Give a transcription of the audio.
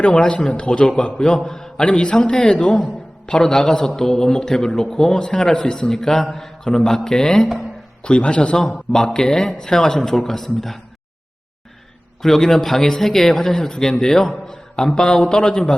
활용을 하시면 더 좋을 것 같고요. 아니면 이 상태에도 바로 나가서 또 원목 테이블을 놓고 생활할 수 있으니까 그거는 맞게 구입하셔서 맞게 사용하시면 좋을 것 같습니다. 그리고 여기는 방이 3개, 화장실 2개인데요. 안방하고 떨어진 방.